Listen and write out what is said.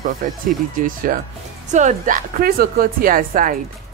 Prophet TB Joshua. So that Chris Okotie aside,